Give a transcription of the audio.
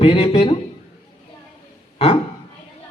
పేరేం పేరు? ఆ?